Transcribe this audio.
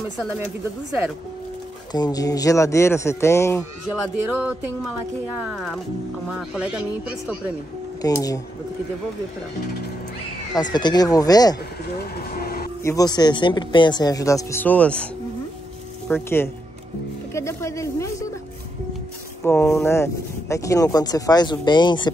Começando a minha vida do zero. Entendi. Geladeira você tem? Geladeira eu tenho uma lá que uma colega minha emprestou pra mim. Entendi. Vou ter que devolver pra ela. Ah, você vai ter que devolver? Vou ter que devolver. E você sempre pensa em ajudar as pessoas? Uhum. Por quê? Porque depois eles me ajudam. Bom, né? É aquilo, quando você faz o bem, você